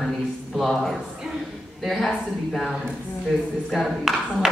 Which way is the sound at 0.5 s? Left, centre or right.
Centre.